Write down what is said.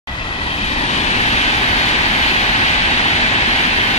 (no speech)